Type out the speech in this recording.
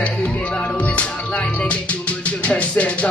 그게 바로 내 starlight. 내게 꿈을 준 헬스에.